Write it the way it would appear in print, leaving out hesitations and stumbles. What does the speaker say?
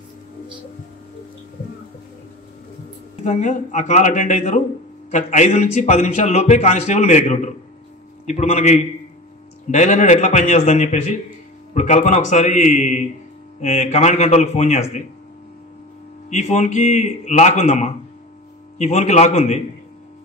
ఖచ్చితంగా ఆ call attend అవుతారు. 5 నుంచి 10 నిమిషాల లోపే కానిస్టేబుల్ మీ దగ్గర ఉంటారు. ఇప్పుడు మనకి డయల్ 100 ఎట్లా పనిచేస్తుంది అని చెప్పేసి ఇప్పుడు కల్పన ఒకసారి కమాండ్ కంట్రోల్కి ఫోన్ చేస్తుంది. ఈ ఫోన్కి లాక్ ఉందమ్మా, ఈ ఫోన్కి లాక్ ఉంది.